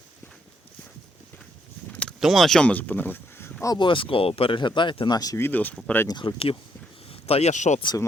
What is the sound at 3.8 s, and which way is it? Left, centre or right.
Speech, left.